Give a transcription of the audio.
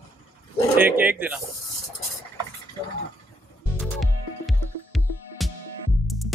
एक एक देना।